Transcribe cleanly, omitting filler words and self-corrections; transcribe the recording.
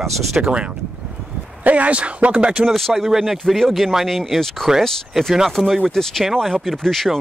So stick around. Hey guys, welcome back to another Slightly Rednecked video. Again, my name is Chris. If you're not familiar with this channel, I help you to produce your own